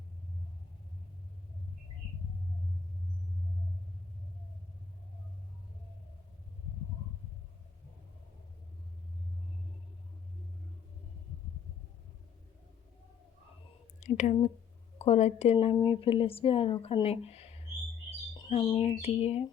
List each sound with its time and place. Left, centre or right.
14.0 s speech: left